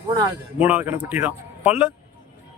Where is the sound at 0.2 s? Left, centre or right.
Centre.